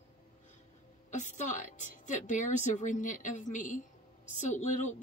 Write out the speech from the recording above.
Of thought that bears a remnant of me, so little.